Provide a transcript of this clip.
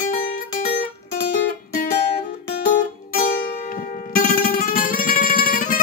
(no speech)